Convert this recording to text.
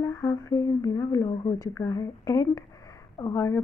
हाफिज़। मेरा व्लॉग हो चुका है एंड और।